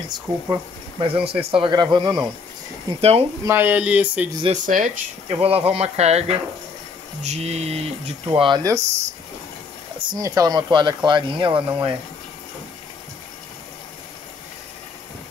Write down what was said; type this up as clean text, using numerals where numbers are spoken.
Desculpa, mas eu não sei se estava gravando ou não. Então, na LEC 17, eu vou lavar uma carga de toalhas. Assim, aquela é uma toalha clarinha, ela não é.